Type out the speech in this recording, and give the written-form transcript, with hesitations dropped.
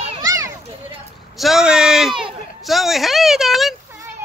Zoe! Zoe, hey, darling!